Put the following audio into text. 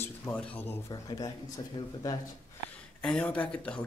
With mud all over my back and stuff here with that. And now we're back at the hotel.